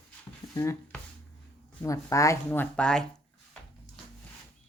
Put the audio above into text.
นวดไป นวดไป